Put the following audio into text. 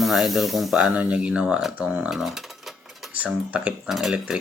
Mga idol, kung paano niya ginawa itong isang takip ng electric.